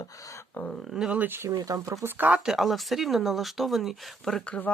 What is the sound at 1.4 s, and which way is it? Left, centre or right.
Speech, right.